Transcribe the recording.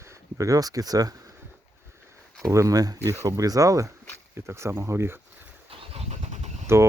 Березки — це коли ми їх обрізали, і так само горіх, то